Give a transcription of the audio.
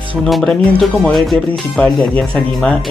Su nombramiento como DT principal de Alianza Lima.